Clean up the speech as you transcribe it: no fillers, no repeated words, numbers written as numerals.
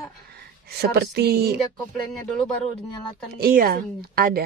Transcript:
Seperti Harus diinjak koplennya dulu baru dinyalakan. Iya, ada.